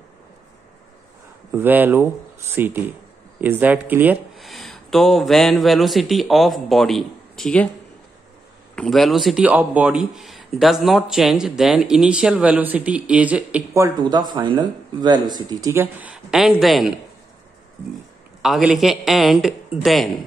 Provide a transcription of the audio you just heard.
velocity. Is that clear? तो when velocity of body, ठीक है, velocity of body does not change, then initial velocity is equal to the final velocity, ठीक है। And then आगे लिखे, and then.